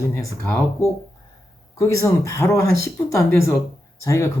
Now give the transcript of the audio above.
해서 가갖고 거기서는 바로 한 10분도 안 돼서 자기가.